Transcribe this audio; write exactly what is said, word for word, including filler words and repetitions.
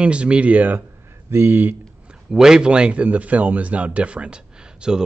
Media, the wavelength in the film is now different. So the